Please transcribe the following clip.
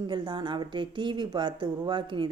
நீங்கள் தான் அவற்றை டிவி பார்த்து உருவாக்கினீர்கள்.